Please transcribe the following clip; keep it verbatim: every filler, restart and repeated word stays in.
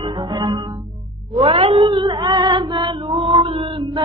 والأمل.